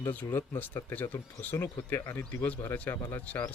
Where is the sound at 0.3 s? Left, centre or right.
Left.